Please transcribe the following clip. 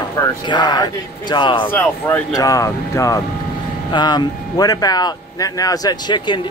Person. God, I get dog. South right now. Dog. What about now? Is that chicken?